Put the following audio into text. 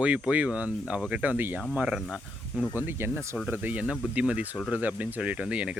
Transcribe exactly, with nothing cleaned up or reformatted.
போய் போய் அவகிட்ட வந்து ஏமாறுறேன்னா உனக்கு வந்து என்ன சொல்கிறது, என்ன புத்திமதி சொல்கிறது அப்படின்னு சொல்லிட்டு வந்து எனக்கு.